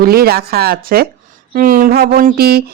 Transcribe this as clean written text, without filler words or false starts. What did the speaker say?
রাখা আছে। ভবনটি।